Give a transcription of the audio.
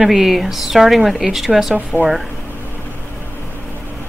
To be starting with H2SO4.